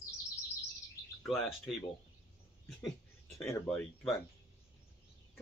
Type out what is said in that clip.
Glass table. Come here, buddy. Come on.